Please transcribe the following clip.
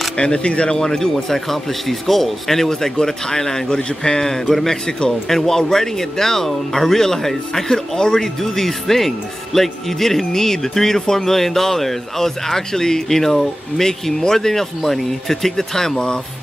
And the things that I want to do once I accomplish these goals. And it was like, go to Thailand, go to Japan, go to Mexico. And while writing it down, I realized I could already do these things. Like, you didn't need $3 to $4 million. I was actually, you know, making more than enough money to take the time off.